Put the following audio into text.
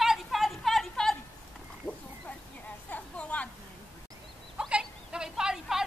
Pali, pali, pali, pali. Super pies, teraz było ładniej. Okej, dawaj, pali, pali.